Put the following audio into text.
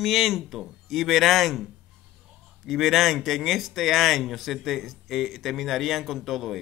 Y verán que en este año se terminarían con todo esto.